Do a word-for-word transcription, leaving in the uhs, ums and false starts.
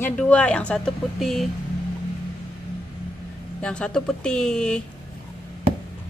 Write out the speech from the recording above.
Dua, yang satu putih, yang satu putih.